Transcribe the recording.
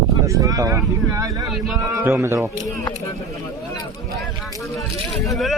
1051. જો મિત્રો.